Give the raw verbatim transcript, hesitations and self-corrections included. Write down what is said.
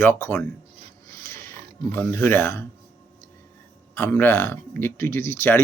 যখন বন্ধুরা, আমরা একটু যদি চারি।